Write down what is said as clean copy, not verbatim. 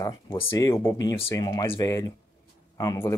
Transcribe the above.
Você, o Bobinho, seu irmão mais velho. Ah, não vou levar.